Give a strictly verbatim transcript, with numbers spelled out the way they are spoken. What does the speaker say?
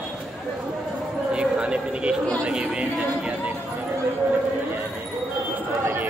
ये खाने पीने के स्टॉल लगे हुए हैं, जैसे कि आप देख सकते हैं बच्चे खाने पीने के लिए आए हुए हैं, स्टॉल लगे।